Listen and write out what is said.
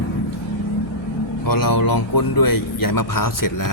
พอเราลองก้นด้วยใยมะพร้าวเสร็จแล้ว